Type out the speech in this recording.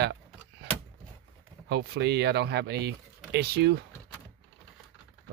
Hopefully I don't have any issue.